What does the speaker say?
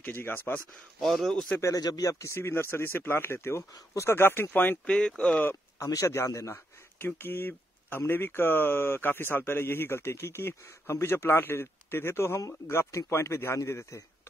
kg के आसपास। और उससे पहले जब भी आप किसी भी नर्सरी से प्लांट लेते हो उसका ग्राफ्टिंग पॉइंट पे हमेशा ध्यान देना, क्योंकि हमने भी काफ़ी साल पहले यही गलती की कि हम भी जब प्लांट लेते थे तो हम ग्राफ्टिंग पॉइंट पे ध्यान नहीं देते थे। तो